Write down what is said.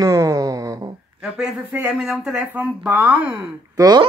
Eu pensei que você ia me dar um telefone bom. Toma.